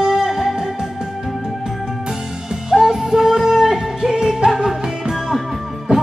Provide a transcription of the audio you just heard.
호수를 기다리나.